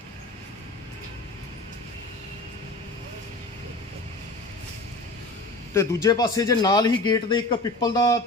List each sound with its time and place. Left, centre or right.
5.7 s speech: centre